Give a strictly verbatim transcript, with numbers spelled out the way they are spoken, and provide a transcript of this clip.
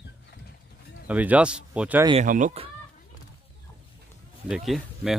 अभी जस्ट पहुंचा ही है हम लोग। देखिए मैं।